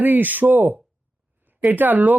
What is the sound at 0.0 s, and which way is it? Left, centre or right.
Speech, right.